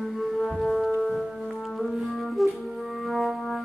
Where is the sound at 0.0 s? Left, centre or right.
Centre.